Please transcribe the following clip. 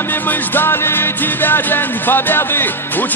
Мы ждали тебя, День Победы.